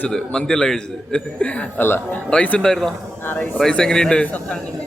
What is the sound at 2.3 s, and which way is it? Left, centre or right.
Speech, centre.